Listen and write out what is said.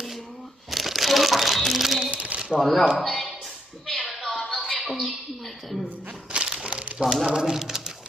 สอนแล้ว โอ้ my god. สอนแล้ววะเนี่ย